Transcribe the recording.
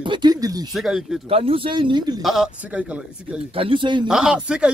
Speak English. Shika hii kitu. Can you say in English? Ah ah, shika hii, shika hii. Can you say in English? Ah ah, shika.